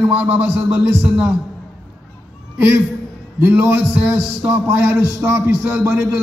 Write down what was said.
Baba says, but listen now. If the Lord says stop, I have to stop. He says, but if the